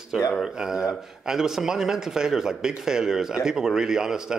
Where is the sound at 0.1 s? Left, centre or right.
Centre.